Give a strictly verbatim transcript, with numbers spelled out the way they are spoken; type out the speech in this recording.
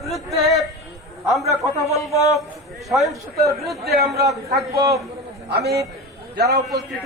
বিরুদ্ধে আমরা কথা বলবো, সহিংসতার বিরুদ্ধে আমরা থাকবো। আমি যারা উপস্থিত।